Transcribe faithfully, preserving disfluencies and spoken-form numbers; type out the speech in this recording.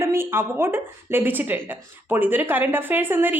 Academy award ലഭിച്ചിട്ടുണ്ട്. അപ്പോൾ ഇതൊരു കറണ്ട് അഫയേഴ്സ് എന്ന.